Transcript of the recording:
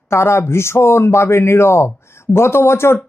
তারা ভীষণভাবে নীরব। গত বছর